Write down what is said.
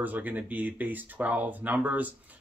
Are going to be base 12 numbers.